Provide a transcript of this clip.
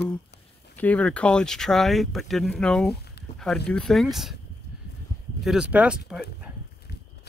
Who gave it a college try but didn't know how to do things. Did his best, but.